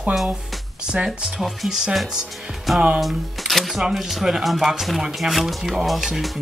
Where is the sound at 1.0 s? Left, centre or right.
Centre.